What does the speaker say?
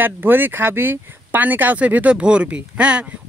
পেট ভরি খাবি, পানি কাগজের ভিতর ভরবি, হ্যাঁ।